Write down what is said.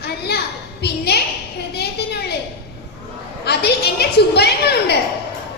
അല്ല. പിന്നെ? ഹൃദയത്തിനുള്ളിൽ. അതിൽ എന്റെ ചുംബനങ്ങളുണ്ട്.